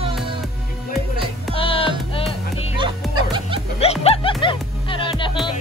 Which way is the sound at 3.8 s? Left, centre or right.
Centre.